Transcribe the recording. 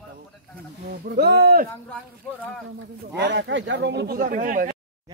Gera kai jar romwi bujak.